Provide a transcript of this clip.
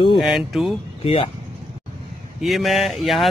and 2 किया। ये मैं यहाँ।